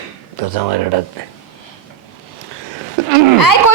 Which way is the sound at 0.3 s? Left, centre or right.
Right.